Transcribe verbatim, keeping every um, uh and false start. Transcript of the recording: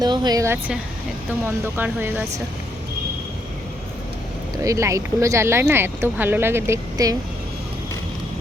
হয়ে গেছে, একদম অন্ধকার হয়ে গেছে। তো এই লাইটগুলো জ্বালায় না, এত ভালো লাগে দেখতে।